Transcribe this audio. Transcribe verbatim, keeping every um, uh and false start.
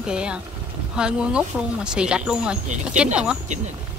Kìa, hơi nguôi ngút luôn mà xì gạch luôn rồi. Chín rồi quá. Chín rồi.